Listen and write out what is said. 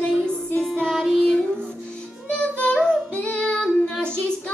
Places that you've never been. Now she's gone.